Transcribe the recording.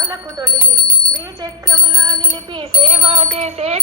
తొడిగి శ్రీచక్రమున నిలిపి సేవ చేసే.